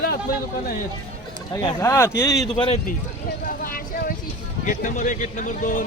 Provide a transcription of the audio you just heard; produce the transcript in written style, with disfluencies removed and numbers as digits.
आतमध्ये दुकान आहे. हा, ते दुकान आहे ती. Gate number 1, gate number 2.